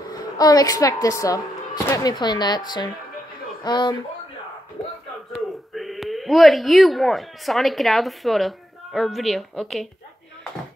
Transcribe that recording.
Expect this though. Expect me playing that soon. What do you want? Sonic, get out of the photo. Or video, okay.